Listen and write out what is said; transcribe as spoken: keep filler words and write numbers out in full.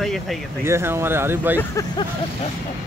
सही है सही है। ये है हमारे आरिफ भाई।